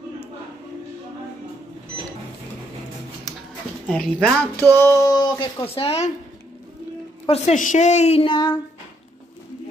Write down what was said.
È arrivato, che cos'è? Forse Shein.